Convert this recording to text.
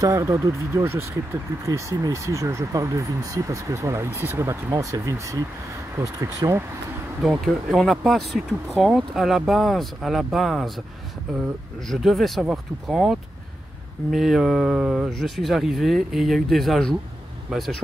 Tard, dans d'autres vidéos, je serai peut-être plus précis, mais ici, je parle de Vinci parce que voilà, ici sur le bâtiment, c'est Vinci Construction. Donc, on n'a pas su tout prendre. À la base, je devais savoir tout prendre, mais je suis arrivé et il y a eu des ajouts. Ben, c'est chouette.